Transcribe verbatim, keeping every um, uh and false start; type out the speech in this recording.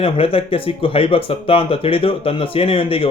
ಹೊಡೆತಕ್ಕೆ ಸಿಕ್ಕು ಐಬಕ್ ಸತ್ತ ಅಂತ ತಿಳಿದು ತನ್ನ ಸೇನೆಯೊಂದಿಗೆ.